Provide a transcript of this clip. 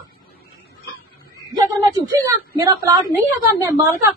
جے اگر میں جھوٹی ہاں، میرا پلاٹ نہیں ہیگا، میں مالکا۔